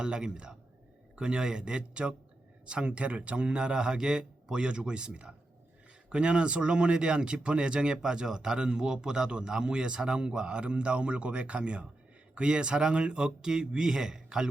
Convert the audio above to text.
단락입니다. 그녀의 내적 상태를 적나라하게 보여주고 있습니다. 그녀는 솔로몬에 대한 깊은 애정에 빠져 다른 무엇보다도 나무의 사랑과 아름다움을 고백하며 그의 사랑을 얻기 위해.